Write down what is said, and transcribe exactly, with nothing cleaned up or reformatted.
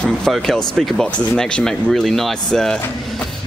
From Focal speaker boxes, and they actually make really nice uh,